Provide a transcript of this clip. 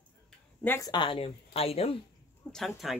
Next item, tongue-tied.